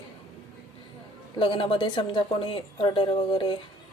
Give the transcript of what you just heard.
लग्नामध्ये समजा कोणी ऑर्डर वगैरे.